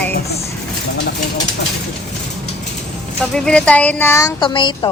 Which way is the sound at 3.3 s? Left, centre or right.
Centre.